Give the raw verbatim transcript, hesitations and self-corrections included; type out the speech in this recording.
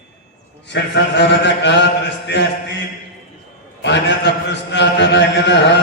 शिरसाट साहेबांच्या काळात रस्ते असतील, पाण्याचा प्रश्न आता राहिलेला हा.